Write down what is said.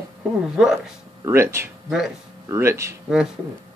Who's Rich? Rich. Rich. Rich. Rich.